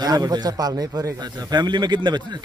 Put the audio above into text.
बच्चा पालना ही पड़ेगा। अच्छा, फैमिली में कितने बच्चे?